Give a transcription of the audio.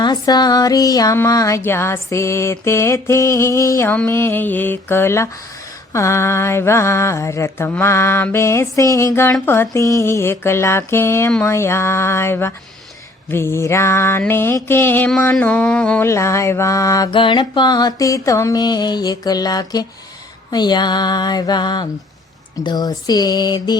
સાસરિયામાં ગયા છે તેથી અમે એકલા આવ્યા. રથમાં બેસી ગણપતિ એકલા કેમ આવ્યા? વીરાને કેમ નો લાવ્યા? ગણપતિ તમે એકલા કેમ આવ્યા? દસે.